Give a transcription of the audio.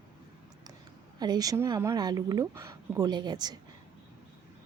আর এই সময় আমার আলুগুলো গলে গেছে।